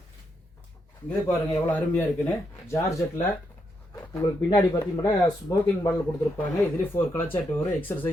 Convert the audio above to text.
இது பாருங்கள், எவ்வளோ அருமையாக இருக்குன்னு. ஜார்ஜெட்டில் உங்களுக்கு பின்னாடி பார்த்தீங்கன்னா ஸ்மோக்கிங் மாடல் கொடுத்துருப்பாங்க. இதுலேயே four colour chart வரும். எக்ஸல்.